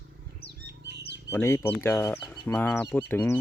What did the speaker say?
วันนี้ผมจะมาพูดถึง